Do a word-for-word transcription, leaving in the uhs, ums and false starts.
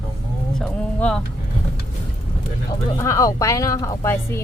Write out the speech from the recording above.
สองโมง สองโมงก็ เดือน ออกหาออกไปเนาะออกไปสี่